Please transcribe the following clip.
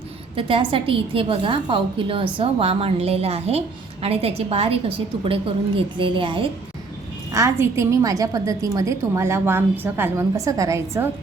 तर त्यासाठी इथे बघा पाव किलो असं वाम आणलेलं आहे आणि त्याचे बारीक असे तुकडे करून घेतलेले आहेत. आज इथे मी माझ्या पद्धतीमध्ये तुम्हाला वामचं कालवण कसं करायचं.